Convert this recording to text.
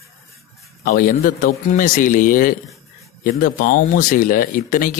அவள் எந்த தப்புமே செய்யலையே, எந்த பாவமும் செய்யலை, இத்தனைக்கு.